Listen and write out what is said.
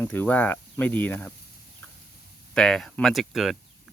ถือว่าไม่ดีนะครับ แต่มันจะเกิด